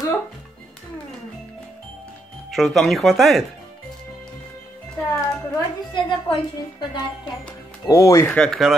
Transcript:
Что-то там не хватает? Так, вроде все закончились подарки. Ой, как хорошо.